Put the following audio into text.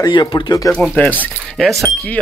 Porque o que acontece? Essa aqui,